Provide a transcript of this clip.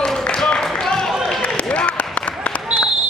Yeah.